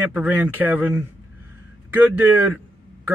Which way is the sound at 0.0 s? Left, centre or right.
Centre.